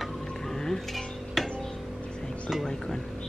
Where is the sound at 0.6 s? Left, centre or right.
Centre.